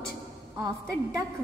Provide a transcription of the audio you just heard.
Of the duck.